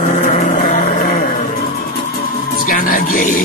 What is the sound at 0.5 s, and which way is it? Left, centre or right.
Vehicle, left.